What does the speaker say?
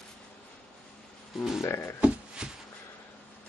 No.